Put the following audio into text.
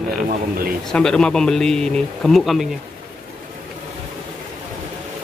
Rumah pembeli. Sampai rumah pembeli ini, gemuk kambingnya.